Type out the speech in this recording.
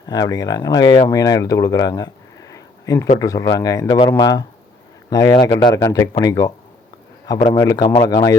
அப்படிங்கிறாங்க. நகையாக மீனாக எடுத்து கொடுக்குறாங்க. இன்ஸ்பெக்டர் சொல்கிறாங்க, இந்த வருமா நகையெல்லாம் கரெக்டாக இருக்கான்னு செக் பண்ணிக்கோ, அப்புறமேலு கம்மலை காணோம்.